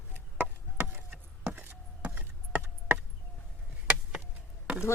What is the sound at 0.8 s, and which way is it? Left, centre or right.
Chop, right.